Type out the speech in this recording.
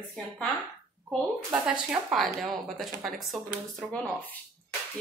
Esquentar com batatinha palha, ó, batatinha palha que sobrou do estrogonofe.